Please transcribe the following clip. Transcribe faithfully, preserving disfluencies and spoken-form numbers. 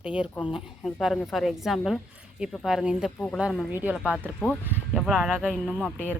அப்படியே இருக்குங்க. இது பாருங்கள், ஃபார் எக்ஸாம்பிள் இப்போ பாருங்கள், இந்த பூக்கெல்லாம் நம்ம வீடியோவில் பார்த்துருப்போம். எவ்வளோ அழகாக இன்னமும் அப்படியே.